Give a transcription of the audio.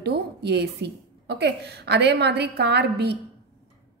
To AC. Okay, அதே மாதிரி car B.